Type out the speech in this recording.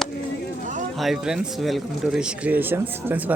Hi friends, welcome to Rishi Creations. Friends.